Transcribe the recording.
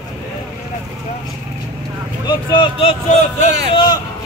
200, 200, 200.